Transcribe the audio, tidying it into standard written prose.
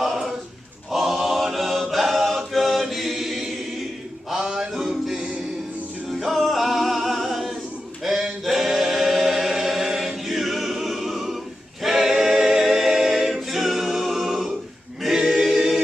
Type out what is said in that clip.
On a balcony, I looked into your eyes, and then you came to me.